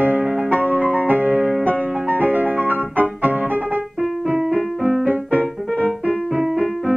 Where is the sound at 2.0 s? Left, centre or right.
Right.